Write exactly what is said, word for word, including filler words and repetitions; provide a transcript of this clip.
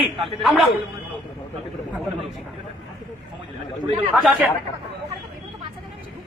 আমরা আচ্ছা আচ্ছা।